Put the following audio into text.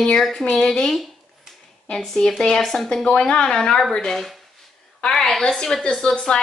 In your community and see if they have something going on on Arbor Day. All right, let's see what this looks like.